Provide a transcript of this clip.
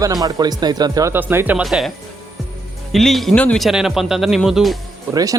ಮಾಡ್ಕೊಳ್ಳಿ ಸ್ನೇಹಿತರೆ ಅಂತ ಹೇಳ್ತಾ ಸ್ನೇಹಿತರೆ, ಮತ್ತೆ ಇಲ್ಲಿ ಇನ್ನೊಂದು ವಿಚಾರ ಏನಪ್ಪ ಅಂತಂದರೆ, ನಿಮ್ಮದು ರೇಷನ್.